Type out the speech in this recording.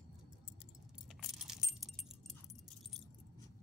(no speech)